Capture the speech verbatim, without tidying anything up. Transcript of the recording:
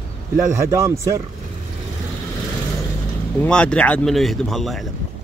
إلى الهدام سر، وما أدري عاد منو يهدمها، الله يعلم.